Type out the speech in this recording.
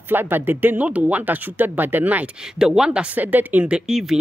Fly by the day, not the one that shooteth by the night, the one that said that in the evening.